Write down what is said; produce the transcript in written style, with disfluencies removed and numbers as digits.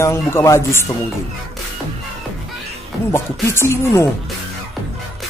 Yang buka baju sto mungkin. Ini baku pici ini no.